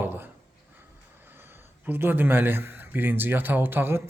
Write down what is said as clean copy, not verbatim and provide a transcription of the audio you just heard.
Burada deməli birinci yataq otağı.